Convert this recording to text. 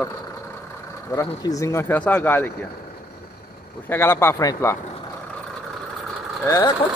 Agora a gente desenganchar essa galha aqui, ó. Vou chegar lá pra frente lá. É.